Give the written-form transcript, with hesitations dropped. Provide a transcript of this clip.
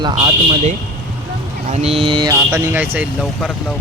आतमध्ये आणि आता निघायचं आहे लवकरात लवकर.